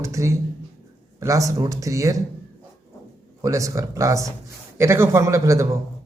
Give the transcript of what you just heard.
Three plus root three এর whole square plus, এটাকেও formula ফেলে দেবো।